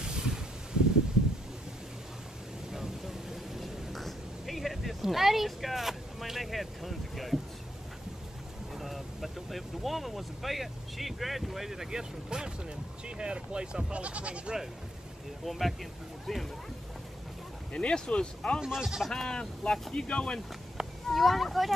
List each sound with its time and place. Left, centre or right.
0.0 s a sound: centre
2.7 s a sound: centre
8.7 s speech: centre; by 14.5 s right
15.4 s speech: centre
17.7 s speech: left
18.6 s speech: centre
19.2 s speech: left
21.1 s speech: centre